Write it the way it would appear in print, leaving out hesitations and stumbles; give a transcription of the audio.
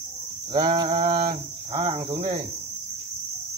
Ra tháo hàng xuống đi.